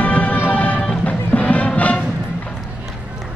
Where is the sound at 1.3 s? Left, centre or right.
Left.